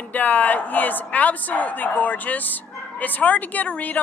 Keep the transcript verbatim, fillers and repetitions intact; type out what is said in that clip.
And uh, he is absolutely gorgeous. It's hard to get a read